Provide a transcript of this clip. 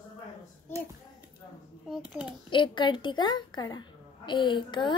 एक. एक काढते का? काढा. एक.